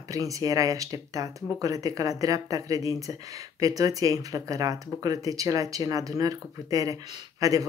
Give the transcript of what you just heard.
Aprinse erai așteptat. Bucură-te că la dreapta credință pe toți i-ai înflăcărat. Bucură-te cela ce în adunări cu putere adevărul.